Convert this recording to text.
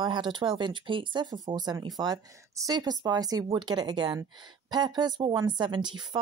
I had a 12-inch pizza for $4.75. Super spicy, would get it again. Peppers were $1.75.